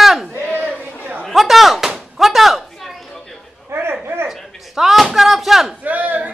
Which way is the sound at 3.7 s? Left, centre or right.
Right.